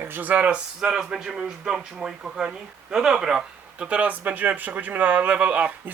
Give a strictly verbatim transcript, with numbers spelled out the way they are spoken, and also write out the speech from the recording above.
Także zaraz, zaraz będziemy już w domciu, moi kochani. No dobra, to teraz będziemy, przechodzimy na level up.